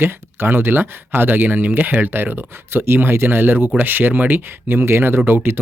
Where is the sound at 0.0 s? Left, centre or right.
Right.